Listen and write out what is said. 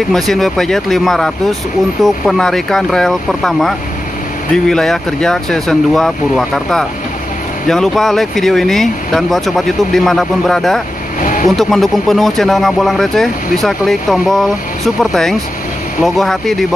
Mesin WPZ 500 untuk penarikan rel pertama di wilayah kerja Season 2 Purwakarta. Jangan lupa like video ini, dan buat sobat YouTube dimanapun berada, untuk mendukung penuh channel Ngabolang Receh, bisa klik tombol Super Thanks, logo hati di bawah.